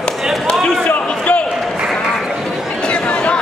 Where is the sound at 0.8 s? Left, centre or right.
Left.